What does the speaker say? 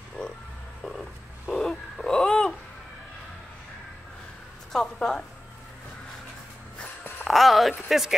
Oh, it's a coffee pot. Oh, look at this guy.